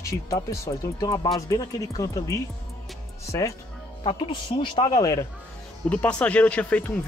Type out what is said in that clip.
Tá, pessoal? Então tem uma base bem naquele canto ali, certo? Tá tudo sujo, tá, galera? O do passageiro eu tinha feito um